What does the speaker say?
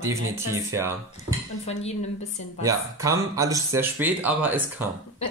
Definitiv, ja. Und von jedem ein bisschen was. Ja, kam alles sehr spät, aber es kam.